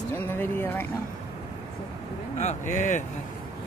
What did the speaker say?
Doing the video right now. Oh, yeah.